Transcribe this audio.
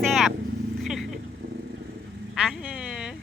ซ่บ อ่ะฮือ